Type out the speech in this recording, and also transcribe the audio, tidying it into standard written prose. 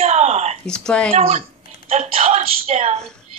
God. He's playing. That was a touchdown.